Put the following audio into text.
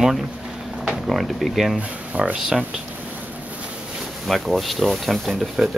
Morning. We're going to begin our ascent. Michael is still attempting to fit